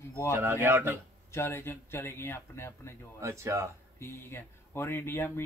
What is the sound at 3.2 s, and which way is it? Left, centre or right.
Speech, right.